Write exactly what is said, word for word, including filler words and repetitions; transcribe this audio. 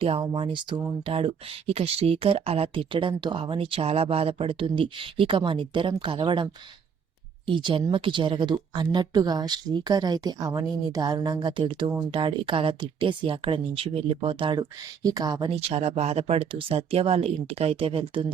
అవమానిస్తూ ఉంటాడు. ఇక శ్రీకర్ అలా తిట్టడంతో అవని చాలా బాధపడుతుంది. ఇక మనిద్దరం కలవడం ఈ జన్మకి జరగదు అన్నట్టుగా శ్రీకర్ అయితే అవనిని దారుణంగా తిడుతూ ఉంటాడు. ఇక అలా తిట్టేసి అక్కడి నుంచి వెళ్ళిపోతాడు. ఇక అవని చాలా బాధపడుతూ సత్య వాళ్ళ ఇంటికైతే వెళ్తుంది.